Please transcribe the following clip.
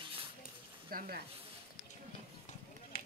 Jamra.